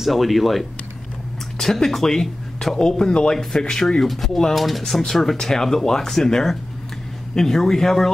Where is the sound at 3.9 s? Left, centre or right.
Centre.